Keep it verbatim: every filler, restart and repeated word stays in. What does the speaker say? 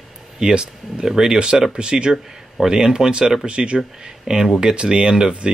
E S, the radio setup procedure or the endpoint setup procedure, and we'll get to the end of the